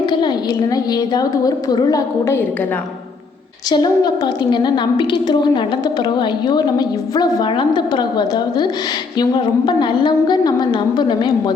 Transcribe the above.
இருக்கலாம், இல்லைன்னா ஏதாவது ஒரு பொருளாக கூட இருக்கலாம். சிலவங்களை பார்த்தீங்கன்னா நம்பிக்கை துரோகம் நடந்த பிறகு, ஐயோ நம்ம இவ்வளோ வளர்ந்த பிறகு, அதாவது இவங்க ரொம்ப நல்லவங்க நம்ம நம்பணுமே.